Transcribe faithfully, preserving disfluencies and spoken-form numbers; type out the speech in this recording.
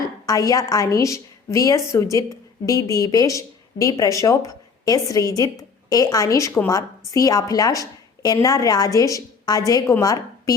I R Aneesh, V S Sujith, D Deepesh, D Prashobh, S Sreejith, A Aneesh Kumar, C Abhilash, N R Rajesh, Ajay Kumar, P.